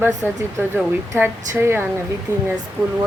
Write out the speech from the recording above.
બસ હજી તો જો ઉઠા જ છે અને વિધિને સ્કૂલ.